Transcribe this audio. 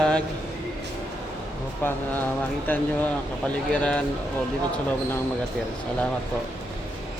Upang makita nyo ang kapaligiran o dito sa loob ng Magatil. Salamat po.